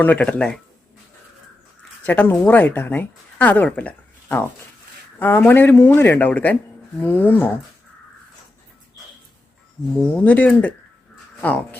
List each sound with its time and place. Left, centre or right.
0.0 s speech: centre
2.0 s speech: left
10.0 s speech: centre